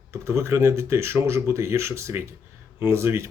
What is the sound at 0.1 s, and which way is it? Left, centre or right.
Speech, right.